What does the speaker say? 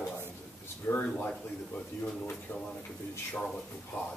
It's very likely that both you and North Carolina could be in Charlotte and Pod.